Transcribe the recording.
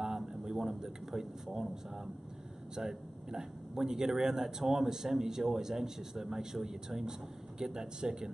And we want them to compete in the finals. So, you know, when you get around that time of semis, you're always anxious to make sure your teams get that second.